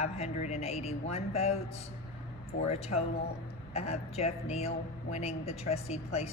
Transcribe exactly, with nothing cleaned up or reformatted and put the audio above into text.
Hundred and eighty-one votes for a total of Jeff Neal winning the trustee place.